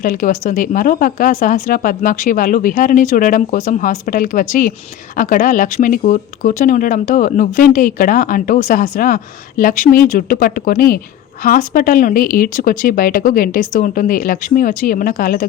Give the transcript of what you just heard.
హాస్పిటల్కి వస్తుంది. మరోపక్క సహస్ర, పద్మాక్షి వాళ్ళు విహారిని చూడడం కోసం హాస్పిటల్కి వచ్చి అక్కడ లక్ష్మిని కూర్చొని ఉండడంతో నువ్వేంటి ఇక్కడ అంటూ సహస్ర లక్ష్మి జుట్టు పట్టుకొని హాస్పిటల్ నుండి ఈడ్చుకొచ్చి బయటకు గెంటేస్తూ ఉంటుంది. లక్ష్మి వచ్చి యమున కాళ్ళ